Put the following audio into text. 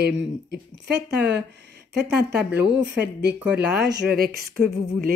Faites un tableau, faites des collages avec ce que vous voulez.